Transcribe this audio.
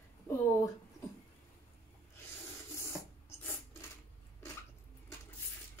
โอ้